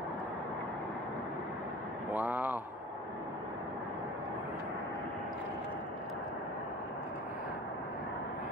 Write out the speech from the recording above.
Wow.